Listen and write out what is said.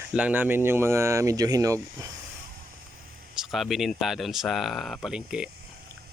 Lang namin yung mga medyo hinog. Saka bininta doon sa palengke.